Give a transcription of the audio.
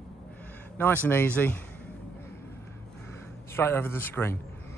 Nice and easy, straight over the screen.